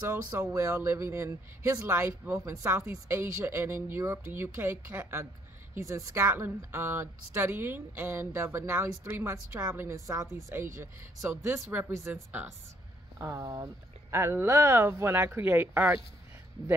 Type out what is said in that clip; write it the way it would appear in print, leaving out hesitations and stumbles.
So, so well living in his life, both in Southeast Asia and in Europe, the UK. He's in Scotland studying, and but now he's 3 months traveling in Southeast Asia. So this represents us. I love when I create art.